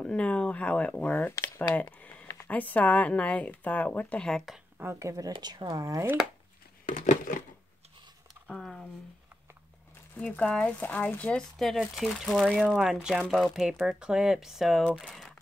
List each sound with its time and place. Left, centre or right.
0.0 s speech: centre
1.8 s a sound: centre
2.2 s speech: left
4.3 s speech: centre
4.9 s speech: right
5.3 s speech: right
8.5 s a sound: centre
10.1 s speech: centre
11.5 s speech: centre